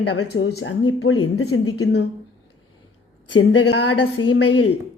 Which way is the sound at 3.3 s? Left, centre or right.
Left.